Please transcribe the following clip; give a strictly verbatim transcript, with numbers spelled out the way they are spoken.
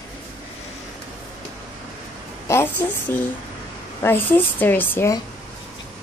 As you see, my sister is here.